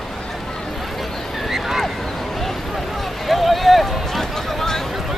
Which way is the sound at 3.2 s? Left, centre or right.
Centre.